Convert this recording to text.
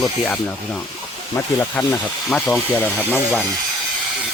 รถปิกอัพนะพี่น้องมาทีละคันนะครับ มาสองเทียแล้วนะครับมาวัน